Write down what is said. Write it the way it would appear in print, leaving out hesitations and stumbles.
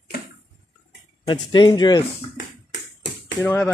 That's dangerous. You don't have a